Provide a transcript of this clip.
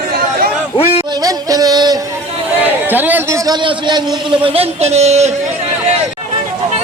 వెంటనే చర్యలు తీసుకోవాలి. ఎస్బీఐ నిందితులపై వెంటనే.